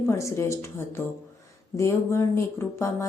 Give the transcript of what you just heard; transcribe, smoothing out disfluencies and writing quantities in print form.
પણ શ્રેષ્ઠ હતો. દેવગણની કૃપા.